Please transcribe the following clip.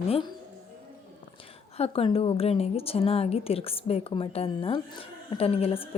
ಹಾಕ್ಕೊಂಡು ಒಗ್ಗರಣೆಗೆ ಚೆನ್ನಾಗಿ ತಿರುಗಿಸ್ಬೇಕು ಮಟನ್ನ. ಮಟನ್ಗೆಲ್ಲ ಸ್ವಲ್ಪ.